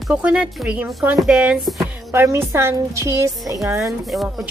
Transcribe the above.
Coconut cream, condensed, parmesan cheese. Ayan, ewan ko.